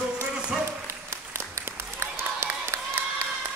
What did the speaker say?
うございました。